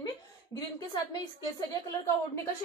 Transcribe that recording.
में ग्रीन के साथ में इस केसरिया कलर का ओढ़ने का।